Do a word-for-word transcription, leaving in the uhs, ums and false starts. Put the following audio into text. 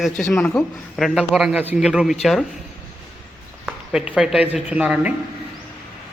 ఇది వచ్చేసి మనకు రెంటల్ పరంగా సింగిల్ రూమ్ ఇచ్చారు. Vitrified tiles ఇచ్చున్నారండి.